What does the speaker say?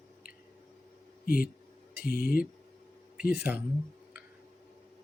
Iddhībhisaṅ.